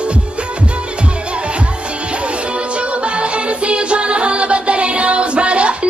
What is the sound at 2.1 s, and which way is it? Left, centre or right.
Music, right.